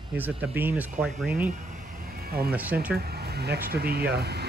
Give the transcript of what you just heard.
Is that the beam is quite ringy on the center next to the